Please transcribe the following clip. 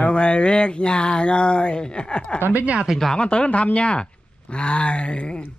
Mày biết nhà rồi. Con biết nhà, thỉnh thoảng con tới con thăm nha. À.